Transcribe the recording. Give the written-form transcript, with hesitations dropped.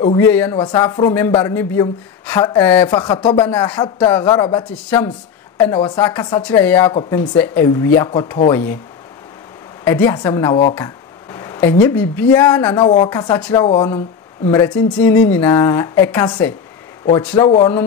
Owieɛ no wɔsan foro mimbar no biom, fa khatabana hatta gharabat shams, ɛna wɔsan kasa kyerɛ yɛ akɔpem sɛ awia kɔtɔɔyɛ. Ɛde asɛm na wɔreka. Ɛnyɛ biribiara na wɔrekasa kyerɛ wɔnom mmerɛ tenten no nyinaa ɛka sɛ ɔkyerɛ wɔnom.